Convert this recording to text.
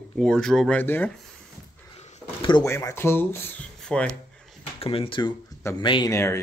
Wardrobe right there. Put away my clothes before I come into the main area.